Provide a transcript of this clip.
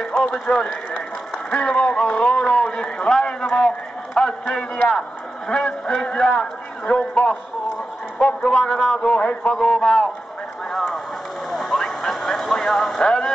Op de Filemon Rono, die kleine man uit Kenia, 20 jaar jong pas. Opgevangen door Henk van Dormaal. En